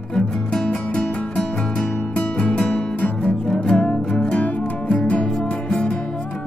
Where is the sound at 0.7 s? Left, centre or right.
Left.